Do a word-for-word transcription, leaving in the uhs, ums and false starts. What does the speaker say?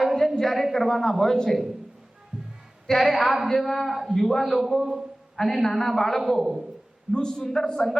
આયોજન જ્યારે કરવાના હોય છે ત્યારે આપ જેવા યુવા લોકો અને નાના બાળકોનું સુંદર સંગઠન.